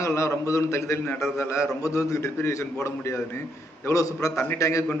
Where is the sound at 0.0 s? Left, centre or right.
Left.